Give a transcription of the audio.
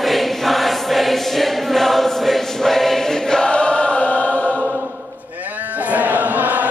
Think my spaceship knows which way to go. Tell my